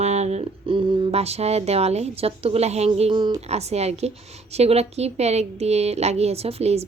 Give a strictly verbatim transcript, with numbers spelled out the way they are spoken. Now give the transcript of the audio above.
বাসায় দেওয়ালে যতগুলো হ্যাঙ্গিং আছে আর কি, সেগুলো কি প্যারেক দিয়ে লাগিয়েছো প্লিজ।